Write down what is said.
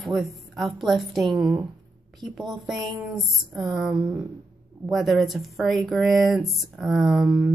With uplifting people, things, whether it's a fragrance,